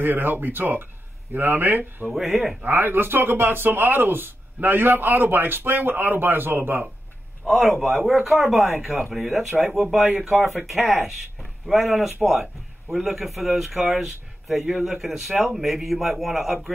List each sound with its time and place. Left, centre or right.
0.0 s speech: right
2.1 s speech: centre
2.6 s speech: right
7.4 s speech: centre